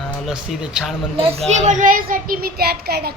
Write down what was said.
लस्सी ते छान बनते. लस्सी बनवायसाठी मी त्यात काय टाकलं?